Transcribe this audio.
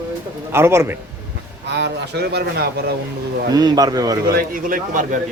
আরো বাড়বে? আর আশা করি পারবে না, আবার অন্য বাড়বে বাড়বে। এগুলো একটু বাড়বে আর কি।